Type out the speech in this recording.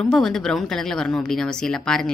ரொம்ப வந்து ப்ரௌன் கலரில் வரணும் அப்படின்னு அவசியம் இல்லை. பாருங்க.